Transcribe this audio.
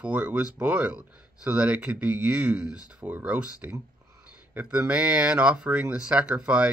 Before it was boiled, so that it could be used for roasting. If the man offering the sacrifice